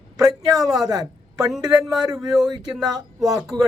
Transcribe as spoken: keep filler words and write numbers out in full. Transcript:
പ്രജ്ഞാവാദാൻ, പണ്ഡിതന്മാരുപയോഗിക്കുന്ന വാക്കുകൾ.